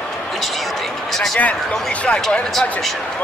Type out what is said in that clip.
Which do you think is And again, don't be shy. Go ahead and touch it.